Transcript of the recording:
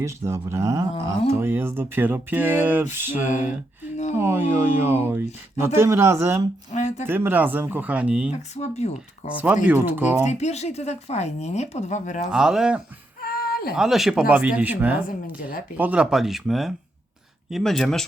Dobra, a to jest dopiero pierwszy. No. Oj, oj, oj. No, Tak, tym razem, Ale tak, tym razem, kochani, tak słabiutko. Słabiutko. W tej drugiej. W tej pierwszej to tak fajnie, nie? Po dwa wyrazy. Ale się pobawiliśmy, Następnym razem będzie lepiej. Podrapaliśmy i będziemy.